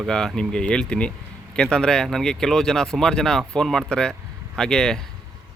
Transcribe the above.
ಇವಾಗ ನಿಮಗೆ ಹೇಳ್ತೀನಿ. ಯಾಕೆಂತಂದರೆ ನನಗೆ ಕೆಲವು ಜನ, ಸುಮಾರು ಜನ ಫೋನ್ ಮಾಡ್ತಾರೆ. ಹಾಗೆ.